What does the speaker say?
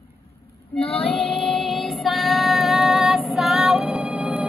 Nói xa sao.